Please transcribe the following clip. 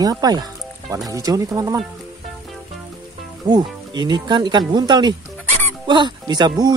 Ini apa ya? Warna hijau nih teman-teman. Ini kan ikan buntal nih. Wah, bisa bunyi.